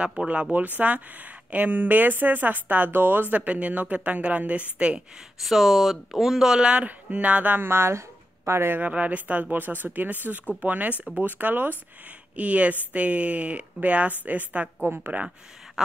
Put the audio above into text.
Por la bolsa. En veces hasta dos, dependiendo qué tan grande esté. So, $1, nada mal para agarrar estas bolsas. Si tienes sus cupones, búscalos y veas esta compra.